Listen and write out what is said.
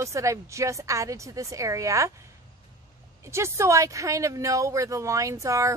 That I've just added to this area, just so I kind of know where the lines are,